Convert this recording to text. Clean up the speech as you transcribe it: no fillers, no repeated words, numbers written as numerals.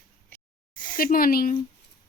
Good morning.